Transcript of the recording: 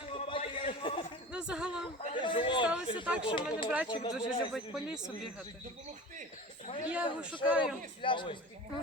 Ну, загалом сталося так, що в мене братчик дуже любить по лісу бігати. І я його шукаю.